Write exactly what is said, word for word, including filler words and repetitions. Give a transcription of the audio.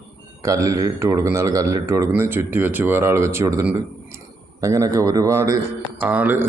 കല്ലിലിട്ട് കൊടുക്കുന്ന ആൾ കല്ലിട്ട് കൊടുക്കുന്നു, ചുറ്റി വെച്ച് വേറെ ആൾ വെച്ച് കൊടുത്തിട്ടുണ്ട്. അങ്ങനെയൊക്കെ ഒരുപാട് ആൾ.